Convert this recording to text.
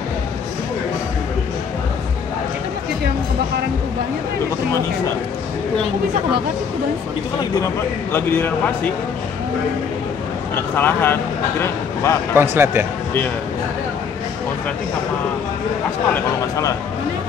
Itu masjid yang kebakaran kubahnya tuh yang di Dekat rumah Priok ya? Nisa. Kok bisa kebakar sih kubahnya? Itu kan lagi direnovasi. Ada kesalahan, akhirnya kebakar. Konslet ya? Iya. Konsleting sama aspal ya kalau nggak salah.